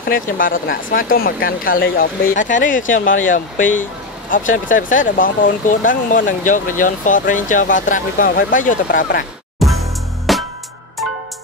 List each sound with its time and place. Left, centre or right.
0.0 s speech: left
10.3 s music: centre